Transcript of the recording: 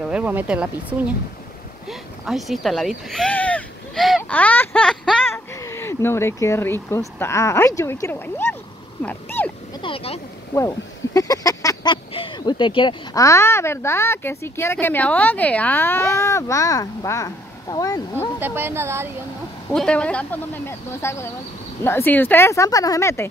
A ver, voy a meter la pezuña. Ay, sí, está heladita. No, hombre, qué rico está. Ay, yo me quiero bañar. Martina. Vete de cabeza. Huevo. Usted quiere. Ah, ¿verdad? Que sí quiere que me ahogue. Ah, va, va. Está bueno. No, usted puede nadar y yo no. Usted yo zampo no salgo de vuelta. No, si usted es zampa no se mete.